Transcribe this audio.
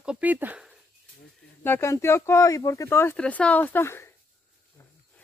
Copita. La canteó Kobe porque todo estresado está.